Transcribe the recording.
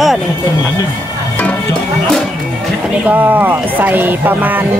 อนี่ อันนี้ก็ใส่ประมาณ